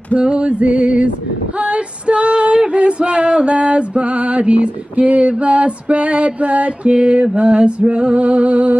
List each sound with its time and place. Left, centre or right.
0.2 s female singing: right